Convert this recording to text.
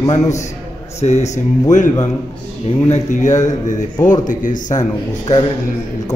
Hermanos se desenvuelvan en una actividad de deporte que es sano, buscar el